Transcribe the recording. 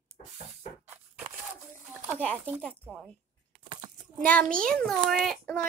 Okay, I think that's Lauren. Now me and Lauren.